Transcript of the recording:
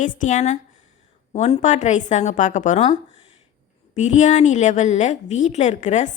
டேஸ்டியான one pot rice தாங்க பார்க்க போகிறோம். பிரியாணி லெவலில் வீட்டில் இருக்கிற